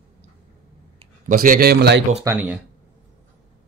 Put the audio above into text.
बस ये कि ये मलाई कोफ्ता नहीं है।